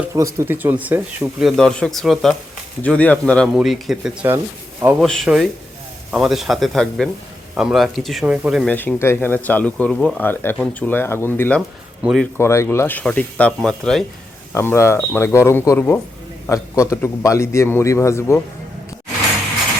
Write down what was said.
প্রস্তুতি চলছে। সুপ্রিয় দর্শক শ্রোতা, যদি আপনারা মুড়ি খেতে চান অবশ্যই আমাদের সাথে থাকবেন। আমরা কিছু সময় পরে মেশিনটা এখানে চালু করব। আর এখন চুলায় আগুন দিলাম। মুড়ির কড়াইগুলা সঠিক তাপমাত্রায় আমরা গরম করব। আর কতটুকু বালি দিয়ে মুড়ি ভাজবো।